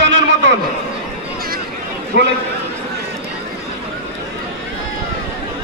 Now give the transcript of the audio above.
মতন বলে।